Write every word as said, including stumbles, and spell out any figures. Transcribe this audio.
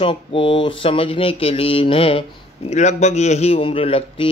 को समझने के लिए इन्हें लगभग यही उम्र लगती।